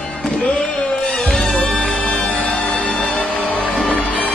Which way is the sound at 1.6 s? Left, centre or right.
Left.